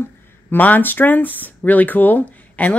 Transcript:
Monstrance, really cool. And